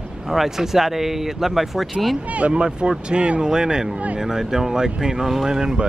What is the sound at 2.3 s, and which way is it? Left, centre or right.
Speech, right.